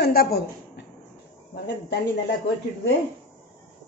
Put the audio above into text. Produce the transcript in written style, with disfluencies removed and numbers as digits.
வந்தால் போதும். பாருங்க, தண்ணி நல்லா கொதிச்சுடுது.